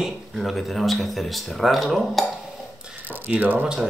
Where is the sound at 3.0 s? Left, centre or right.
Right.